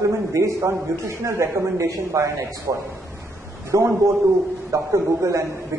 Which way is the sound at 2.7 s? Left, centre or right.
Right.